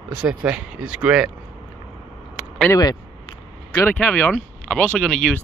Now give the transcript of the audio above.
The city is great. Anyway, gonna carry on. I'm also gonna use